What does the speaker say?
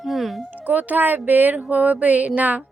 কোথায় বের হবে না।